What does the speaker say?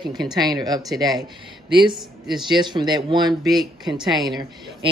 Container of today. This is just from that one big container.